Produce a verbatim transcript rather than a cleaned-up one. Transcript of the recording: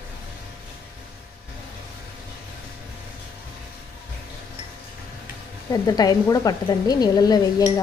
పెద్ద టైం కూడా పట్టదండి. నీళ్ళల్లో వెయ్యంగా.